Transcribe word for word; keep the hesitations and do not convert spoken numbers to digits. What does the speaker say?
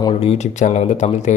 அவங்களோட யூடியூப் சேனலை வந்து தமிழ்.